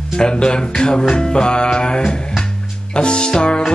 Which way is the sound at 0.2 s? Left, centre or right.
Left.